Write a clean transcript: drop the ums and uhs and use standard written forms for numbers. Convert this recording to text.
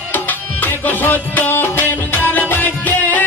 এগো সত্য প্রেম যার ভাগ্যে।